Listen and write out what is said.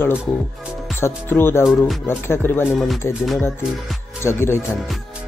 ଅଞ୍ଚଳକୁ ଶତ୍ରୁ ଦାଉରୁ ରକ୍ଷା କରିବା ନିମନ୍ତେ ଦିନରାତି ଜଗି ରହିଥାନ୍ତି।